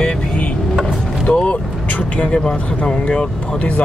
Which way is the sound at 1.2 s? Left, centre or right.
Left.